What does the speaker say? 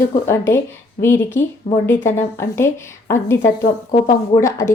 ఎందుకు అంటే వీరికి మొండితనం అంటే అగ్నితత్వం, కోపం కూడా.